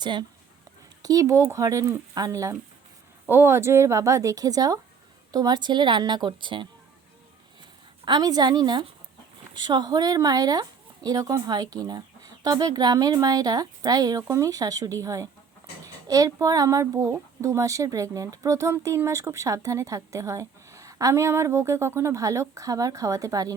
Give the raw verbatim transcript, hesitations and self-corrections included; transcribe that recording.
কি বউ ঘরে আনলাম। ও অজয়ের বাবা, দেখে যাও তোমার ছেলে রান্না করছে। আমি জানি না শহরের মায়েরা এরকম হয় কি না, তবে গ্রামের মায়েরা প্রায় এরকমই শাশুড়ি হয়। এরপর আমার বউ দু মাসের প্রেগনেন্ট। প্রথম তিন মাস খুব সাবধানে থাকতে হয়। আমি আমার বউকে কখনো ভালো খাবার খাওয়াতে পারি।